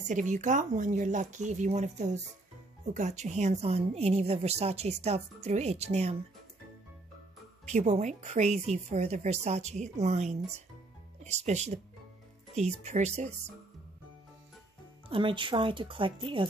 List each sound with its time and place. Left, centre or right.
0.1 s a woman's voice: right
7.6 s a woman's voice: right
15.0 s a woman's voice: right